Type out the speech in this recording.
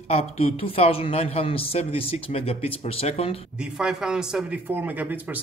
Up to 2976 megabits per second. The 574 megabits per